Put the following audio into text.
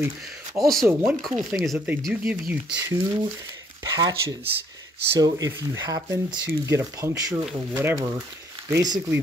Also, one cool thing is that they do give you two patches. So if you happen to get a puncture or whatever, basically